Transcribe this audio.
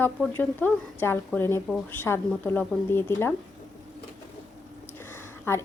পর্যন্ত জাল করে নেব। স্বাদ মতো লবণ দিয়ে দিলাম। আর